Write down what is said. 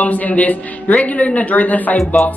Comes in this regular na Jordan 5 box.